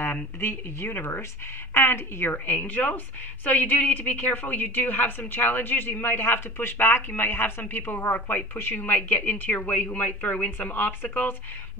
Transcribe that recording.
the universe and your angels. So you do need to be careful. You do have some challenges. You might have to push back. You might have some people who are quite pushy, who might get into your way, who might throw in some obstacles.